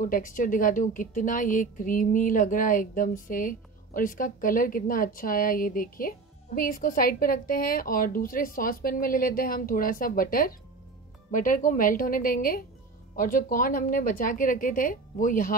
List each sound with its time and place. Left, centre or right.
0.0 s a woman's voice: left